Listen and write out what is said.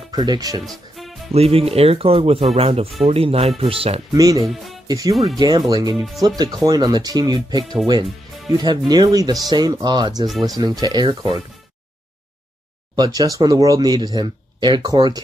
Predictions, leaving AirKorg with a round of 49%, meaning if you were gambling and you flipped a coin on the team you'd pick to win, you'd have nearly the same odds as listening to AirKorg. But just when the world needed him, AirKorg